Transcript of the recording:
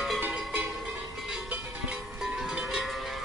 (no speech)